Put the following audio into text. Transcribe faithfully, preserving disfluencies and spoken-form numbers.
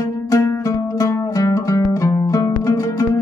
(no speech)